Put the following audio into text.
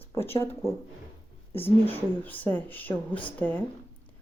Спочатку змішую все, що густе.